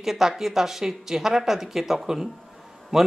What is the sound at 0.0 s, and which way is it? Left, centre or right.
Speech, centre.